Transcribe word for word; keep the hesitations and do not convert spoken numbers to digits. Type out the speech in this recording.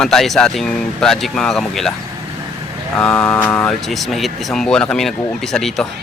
Tayo sa ating project, mga kamukila. Ah, which is mahigit isang buwan na kami nag-uumpisa dito.